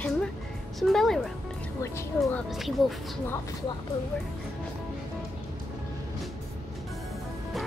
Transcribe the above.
Him some belly rubs, which he loves. He will flop, flop over.